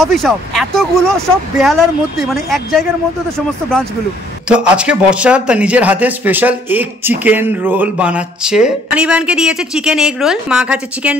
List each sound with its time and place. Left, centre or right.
0.0 s speech: centre
4.5 s speech: centre